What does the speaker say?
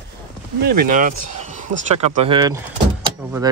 Maybe not. Let's check out the hood over there.